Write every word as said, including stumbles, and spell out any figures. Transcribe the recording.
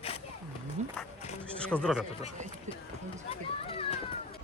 Mhm. Ścieżka zdrowia to też.